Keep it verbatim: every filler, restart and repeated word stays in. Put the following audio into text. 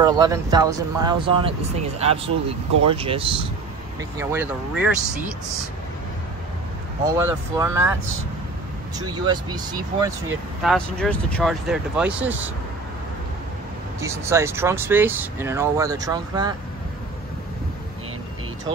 eleven thousand miles on it. This thing is absolutely gorgeous. Making our way to the rear seats. All-weather floor mats. Two U S B C ports for your passengers to charge their devices. Decent sized trunk space and an all-weather trunk mat. And a total.